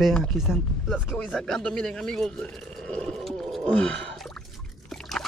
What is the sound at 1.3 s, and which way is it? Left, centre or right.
Speech, centre.